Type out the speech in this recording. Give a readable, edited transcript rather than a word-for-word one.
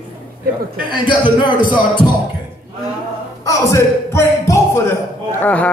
And got the nerve to start talking. I said, bring both of them.